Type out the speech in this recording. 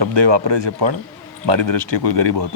શબ્દ એ વાપરે છે, પણ મારી દ્રષ્ટિએ કોઈ ગરીબ હોતું.